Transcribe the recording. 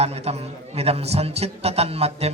మిదం సంచిత్త తన్మధ్యం.